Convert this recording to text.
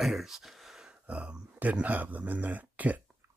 Didn't have them in their kit.